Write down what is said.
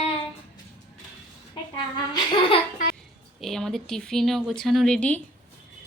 এই আমাদের টিফিনও গোছানো রেডি।